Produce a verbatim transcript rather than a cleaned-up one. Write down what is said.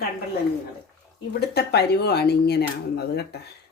കണ്ടല്ലോ നിങ്ങൾ, ഇവിടുത്തെ പരുവമാണ് ഇങ്ങനെ ആവുന്നത് കേട്ടോ.